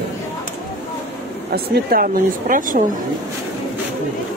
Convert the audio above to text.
А сметану не спрашивал?